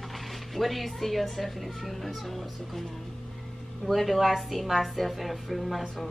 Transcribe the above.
Where do you see yourself in a few months when Russell come home? Where do I see myself in a few months when